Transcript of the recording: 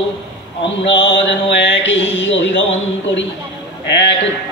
আমরা যেন একই অভিগমন করি, এক।